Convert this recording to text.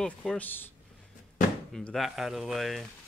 Of course, move that out of the way.